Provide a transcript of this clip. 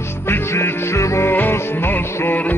Stići će vas naša.